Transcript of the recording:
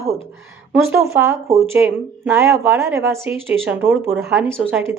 દાહોદ, મુસ્તફા ખોજેમ નાયાવાડા, રહેવાસી, station road, Burhani society.